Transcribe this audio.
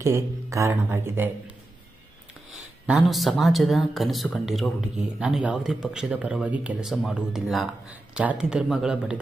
ಕಾರಣವಾಗಿದೆ. ನಾನು ಸಮಾಜದ ಕನಸು ಕಂಡಿರುವ ಹುಡುಗಿ. ನಾನು ಯಾವುದೇ ಪಕ್ಷದ ಪರವಾಗಿ ಕೆಲಸ ಮಾಡುವುದಿಲ್ಲ. ಜಾತಿ ಧರ್ಮಗಳ.